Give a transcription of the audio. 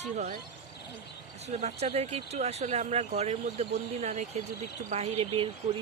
হয়। আসলে বাচ্চাদেরকে একটু আসলে আমরা ঘরের মধ্যে বন্দি না রেখে যদি একটু বাহিরে বের করি।